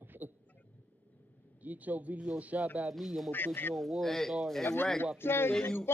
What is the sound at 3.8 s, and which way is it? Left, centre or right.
Speech, centre.